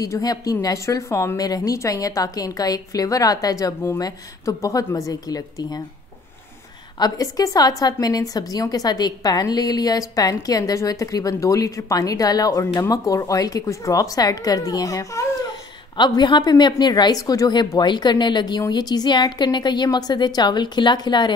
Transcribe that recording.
जो है अपनी नेचुरल फॉर्म में रहनी चाहिए ताकि इनका एक फ्लेवर आता है जब मुंह में तो बहुत मज़े की लगती हैं। अब इसके साथ साथ मैंने इन सब्जियों के साथ एक पैन ले लिया। इस पैन के अंदर जो है तकरीबन 2 लीटर पानी डाला और नमक और ऑयल के कुछ ड्रॉप्स ऐड कर दिए हैं। अब यहाँ पे मैं अपने राइस को जो है बॉईल करने लगी हूँ। ये चीज़ें ऐड करने का ये मकसद है चावल खिला खिला।